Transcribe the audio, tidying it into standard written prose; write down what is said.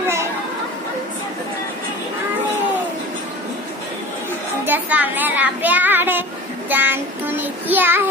जैसा मेरा प्यार है जान तूने किया है।